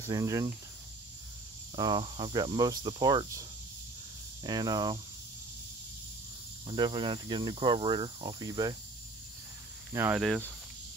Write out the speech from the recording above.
This engine, I've got most of the parts, and I'm definitely gonna have to get a new carburetor off eBay. Now it is.